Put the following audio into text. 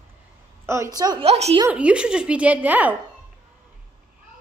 Oh, so actually, you should just be dead now.